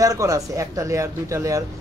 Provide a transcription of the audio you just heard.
Layer করা আছে, একটা লেয়ার, দুইটা লেয়ার।